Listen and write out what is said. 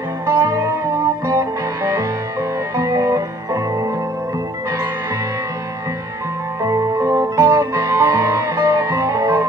(no speech)